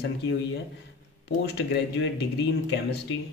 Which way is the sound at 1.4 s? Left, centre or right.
Left.